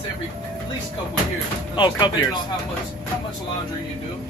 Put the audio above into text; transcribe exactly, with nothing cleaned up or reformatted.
Every at least couple years. Oh, couple years. On how much how much laundry you do.